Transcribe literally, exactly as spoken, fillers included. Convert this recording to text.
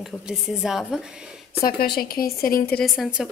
Que eu precisava. Só que eu achei que seria interessante se eu